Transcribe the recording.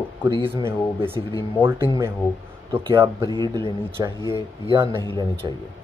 Crease में हो, basically moulting में हो, तो क्या ब्रीड लेनी चाहिए या नहीं लेनी चाहिए।